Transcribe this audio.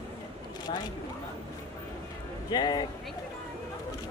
Thank you. Jack.